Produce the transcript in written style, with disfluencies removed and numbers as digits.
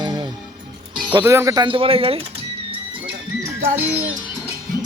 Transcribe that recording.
কতজনকে টানতে পারে এই গাড়ি? গাড়ি।